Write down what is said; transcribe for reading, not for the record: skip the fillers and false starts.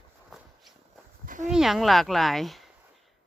มีหยังหลากหลาย